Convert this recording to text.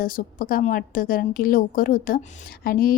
सोपं काम वाटतं, कारण की लवकर होतं आणि.